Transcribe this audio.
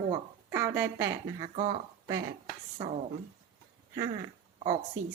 บวก 9 ได้ 8 นะคะ ก็ 8 2 5 ออก 4